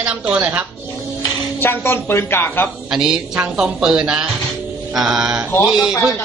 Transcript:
นะนำตัวหน่อยครับ ช่างต้นปืนกากครับ อันนี้ช่างต้มปืนนะ ที่เพิ่ง